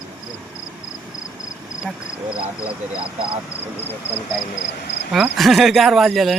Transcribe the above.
टाक. वर असला तरी आता आत पण काही नाही. हा, गार वाजलेला.